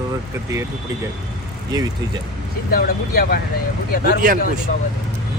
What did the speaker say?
કરતી હેઠું પડી જાય એવી થઈ જાય. સીધા આપણે બુટિયા પાસે જઈએ. બુટિયા, તારું કહેવાની બુટિયાને પૂછ. બાબતે.